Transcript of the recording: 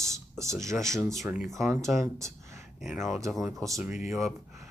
Suggestions for new content, and I'll definitely post a video up.